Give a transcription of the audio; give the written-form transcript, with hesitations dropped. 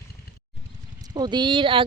Udir.